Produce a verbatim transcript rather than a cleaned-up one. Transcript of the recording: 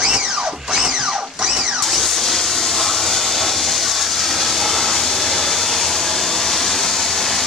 (no speech)